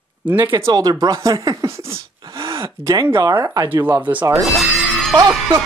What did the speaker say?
Nickit's older brother. Gengar, I do love this art. Oh!